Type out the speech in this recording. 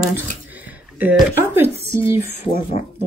Montre un petit x20.